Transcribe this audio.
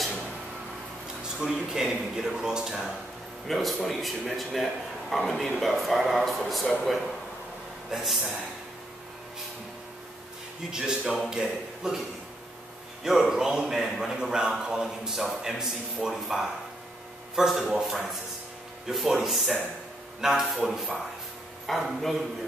Scooter, you can't even get across town. You know, it's funny you should mention that. I'm gonna need about $5 for the subway. That's sad. You just don't get it. Look at you. You're a grown man running around calling himself MC45. First of all, Francis, you're 47, not 45. I know you.